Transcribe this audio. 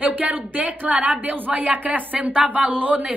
Eu quero declarar, Deus vai acrescentar valor.